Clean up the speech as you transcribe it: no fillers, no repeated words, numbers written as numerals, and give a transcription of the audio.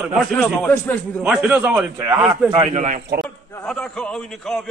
Машина заводить. Машина заводить. Айналайын құры. Адака ауйни.